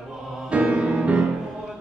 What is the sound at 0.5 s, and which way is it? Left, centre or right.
Music, right.